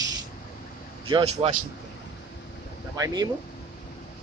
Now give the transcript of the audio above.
George Washington. Tamai-mimu.